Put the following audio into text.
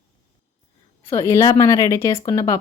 So ఇలా మనం ready చేసుకున్న.